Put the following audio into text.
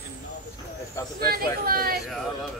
That's about the best way I can put it. Yeah, I love it.